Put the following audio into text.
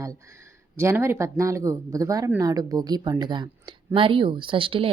జనవరి 14 బుధవారం నాడు భోగి పండుగ మరియు షష్ఠిల.